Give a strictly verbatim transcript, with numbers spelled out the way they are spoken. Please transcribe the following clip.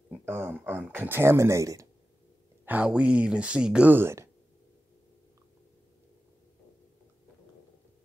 um, um, contaminated. How we even see good.